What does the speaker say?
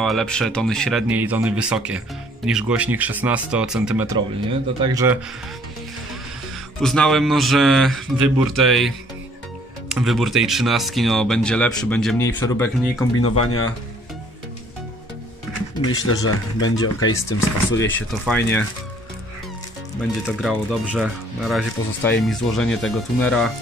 Lepsze tony średnie i tony wysokie niż głośnik 16 cm, nie? To także uznałem, no, że wybór tej trzynastki no, będzie lepszy, będzie mniej przeróbek, mniej kombinowania. Myślę, że będzie ok z tym, spasuje się to fajnie. Będzie to grało dobrze. Na razie pozostaje mi złożenie tego tunera.